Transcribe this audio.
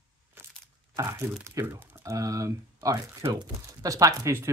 Here we go. All right, cool. This pack contains two